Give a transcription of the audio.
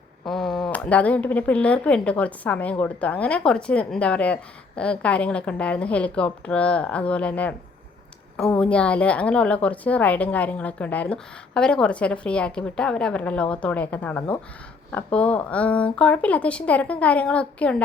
അത് കഴിഞ്ഞിട്ട് പിന്നെ പിള്ളേർക്ക് വേണ്ടിയിട്ട് കുറച്ച് സമയം കൊടുത്തു. അങ്ങനെ കുറച്ച് എന്താ പറയുക കാര്യങ്ങളൊക്കെ ഉണ്ടായിരുന്നു. ഹെലികോപ്റ്റർ, അതുപോലെ തന്നെ ഊഞ്ഞാൽ, അങ്ങനെയുള്ള കുറച്ച് റൈഡും കാര്യങ്ങളൊക്കെ ഉണ്ടായിരുന്നു. അവരെ കുറച്ച് നേരം ഫ്രീ ആക്കി വിട്ട് അവരവരുടെ ലോകത്തോടെയൊക്കെ നടന്നു. അപ്പോൾ കുഴപ്പമില്ല, അത്യാവശ്യം തിരക്കും കാര്യങ്ങളൊക്കെ ഉണ്ടായിരുന്നു.